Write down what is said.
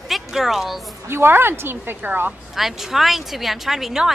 Thick Girls. You are on Team Thick Girl. I'm trying to be. I'm trying to be. No,